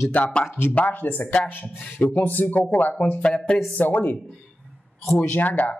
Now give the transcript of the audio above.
Está a parte de baixo dessa caixa, eu consigo calcular quanto que vai a pressão ali. Rho GH.